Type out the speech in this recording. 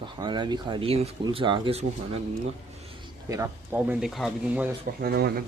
तो खाना भी खा रही है, मैं स्कूल से आके इसको खाना दूंगा, फिर आपको मैं दिखा भी दूंगा इसको खाना वाना।